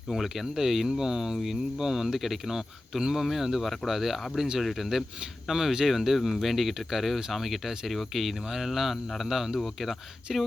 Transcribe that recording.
இவங்களுக்கு எந்த இன்பம் வந்து கிடைக்கணும், துன்பமே வந்து வரக்கூடாது அப்படின்னு சொல்லிட்டு வந்து நம்ம விஜய் வந்து வேண்டிக்கிட்டு இருக்காரு சாமிக்கிட்ட. சரி ஓகே, இது மாதிரிலாம் நடந்தால் வந்து ஓகே தான். சரி.